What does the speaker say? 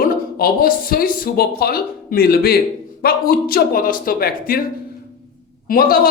অবশ্যই শুভ ফল মিলবে বা উচ্চ পদস্থ ব্যক্তির মতামত।